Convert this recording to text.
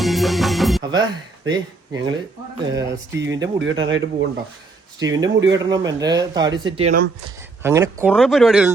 അപ്പൊ ദേ ഞങ്ങള് സ്റ്റീവിന്റെ മുടി വെട്ടാനായിട്ട് പോകണ്ടോ. സ്റ്റീവിന്റെ മുടി വെട്ടണം, എന്റെ താടി സെറ്റ് ചെയ്യണം, അങ്ങനെ കുറേ പരിപാടികളുണ്ട്.